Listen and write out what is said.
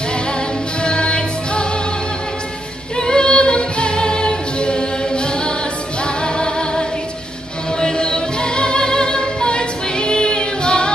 And bright stars through the perilous fight, o'er the ramparts we